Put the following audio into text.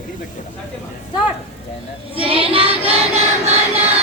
Start. Jana Gana.